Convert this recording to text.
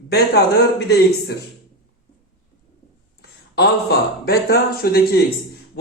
Beta'dır, bir de x'tir. Alfa, beta, şuradaki x.